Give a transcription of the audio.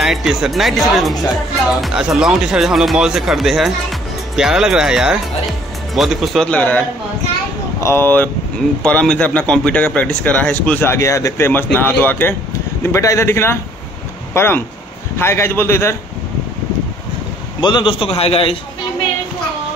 Night T shirt, अच्छा long T shirt हम लोग मॉल से खरीदे हैं। प्यारा लग रहा है यार, बहुत ही खूबसूरत लग रहा है। और परम इधर अपना कंप्यूटर का प्रैक्टिस कर रहा है, स्कूल से आ गया है, देखते हैं मस्त नहा धोआ के। बेटा इधर दिखना परम, हाय गाइस बोल दो, इधर बोल दो दोस्तों को हाय गाइस।